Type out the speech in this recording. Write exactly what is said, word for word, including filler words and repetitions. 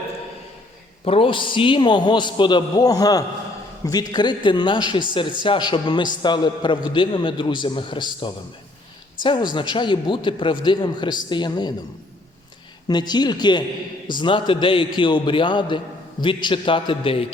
Просімо Господа Бога відкрити наші серця, щоб ми стали правдивими друзями Христовими. Це означає бути правдивим християнином. Не тільки знати деякі обряди, відчитати деякі.